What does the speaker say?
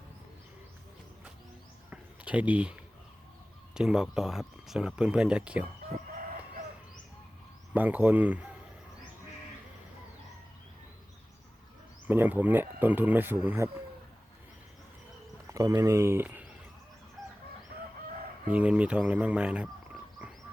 ใช้ดี จึงบอกต่อครับสำหรับเพื่อนๆยักษ์เขียวครับ บางคน มันอย่างผมเนี่ยต้นทุนไม่สูงครับ ก็ไม่ได้ มีเงินมีทองอะไรมากมายนะครับ